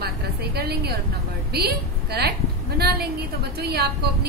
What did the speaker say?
मात्रा सही कर लेंगे और अपना वर्ड भी करेक्ट बना लेंगे। तो बच्चों ये आपको अपनी